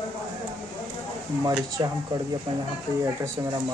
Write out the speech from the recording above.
मरीचा हम कर दिया अपना यहाँ पे एड्रेस है मेरा।